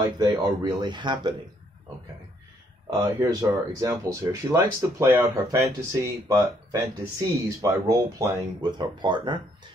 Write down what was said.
Like they are really happening. Okay. Here's our examples here. She likes to play out her fantasies by role-playing with her partner.